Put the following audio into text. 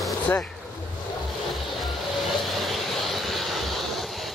Все.